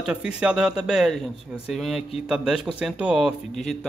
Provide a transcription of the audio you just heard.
Oficial da JBL, gente. Vocês vêm aqui, tá 10% off. Digitando.